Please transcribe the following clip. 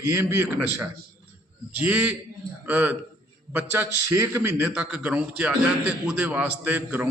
گیم وی اک نشہ ہے۔ جے بچہ 6 کو مہینے تک گراؤنڈ چ آ جائے تے اوہدے واسطے گراؤنڈ۔